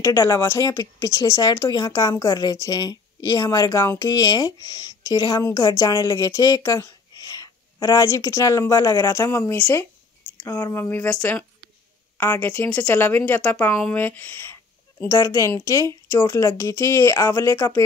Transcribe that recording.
डाला हुआ था यहाँ पिछले साइड, तो यहाँ काम कर रहे थे। ये हमारे गांव के ही हैं। फिर हम घर जाने लगे थे। एक राजीव कितना लंबा लग रहा था मम्मी से, और मम्मी वैसे आ गए थे, इनसे चला भी नहीं जाता, पाँव में दर्द है इनके, चोट लगी थी। ये आंवले का पेड़।